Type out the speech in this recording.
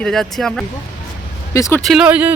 যাচ্ছি আমরা। বিস্কুট ছিল ওই যে।